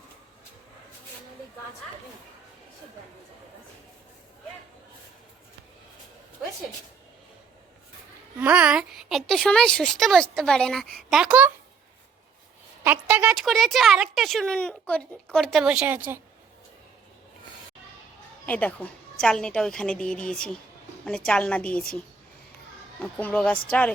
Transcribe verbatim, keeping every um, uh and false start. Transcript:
গাছ হবে না, হয়েছে। মা একটু সময় সুস্থ বসতে পারে না, দেখো একটা কাজ করেছে আর একটা শুরু করতে বসে আছে। এই দেখো চালনিটা ওইখানে দিয়ে দিয়েছি, মানে চালনা দিয়েছি কুমড়ো গাছটা আর।